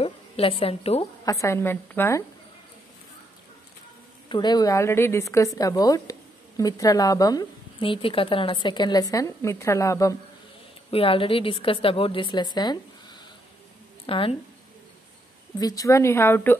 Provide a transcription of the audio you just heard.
Lesson 2, Assignment 1. Today we already discussed about Mitralabham, Neeti Kathanana, second lesson, Mitralabham. We already discussed about this lesson, and which one you have to